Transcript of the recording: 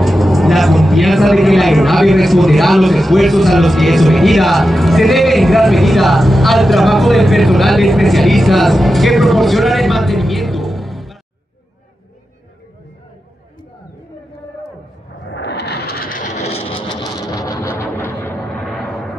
La confianza de que la aeronave responderá a los esfuerzos a los que es sometida se debe en gran medida al trabajo del personal de especialistas que proporcionan el mantenimiento.